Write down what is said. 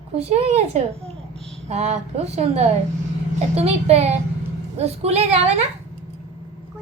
খুশি হয়ে গেছো? বাহ, খুব সুন্দর। তা তুমি স্কুলে যাবে না?